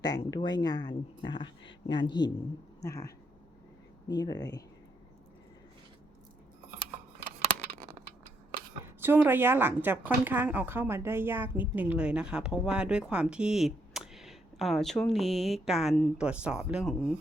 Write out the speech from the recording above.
แต่งด้วยงานนะคะ งานหินนะคะ นี่เลย ช่วงระยะหลังจะค่อนข้างเอาเข้ามาได้ยากนิดนึงเลยนะคะ เพราะว่าด้วยความที่ ช่วงนี้การตรวจสอบเรื่องของ